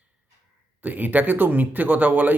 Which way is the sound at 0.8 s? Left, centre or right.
Right.